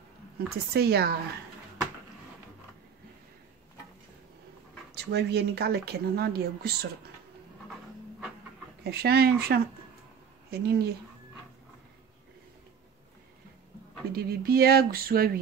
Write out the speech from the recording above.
Nti sɛ yɛ a, nti wawie ne garlic no na ɔde agu soro. Hwɛhwɛnhwɛm, ɛni nie. Mede biribiara gu so awie.